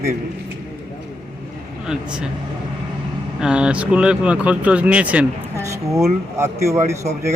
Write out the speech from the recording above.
দেবে। আচ্ছা, স্কুলে খোঁজ টোজ নিয়েছেন? স্কুল, আত্মীয় বাড়ি সব জায়গায়।